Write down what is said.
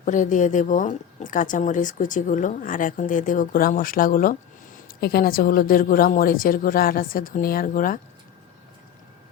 পরে দিয়ে দেব কাঁচামরিচ কুচিগুলো। আর এখন দিয়ে দেব গুঁড়া মশলাগুলো। এখানে আছে হলুদের গুঁড়া, মরিচের গুঁড়া, আর আছে ধনিয়ার গুঁড়া।